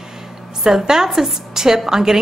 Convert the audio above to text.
So that's a tip on getting